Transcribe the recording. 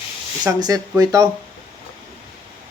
Isang set po ito.